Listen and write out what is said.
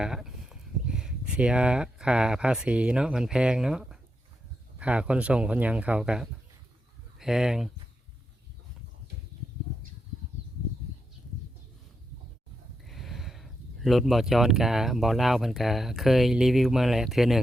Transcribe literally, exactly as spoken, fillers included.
เสียค่าภาษีเนาะมันแพงเนาะ ค่าขนส่งขนหยังเขาก็ แพง รถบ่จอนกะบ่ลาวเพิ่นก็เคยรีวิวมาแล้วเทื่อหนึ่ง